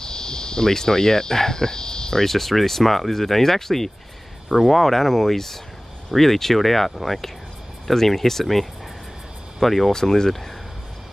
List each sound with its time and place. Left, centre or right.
0.0 s speech: left
2.2 s speech: centre
9.9 s speech: centre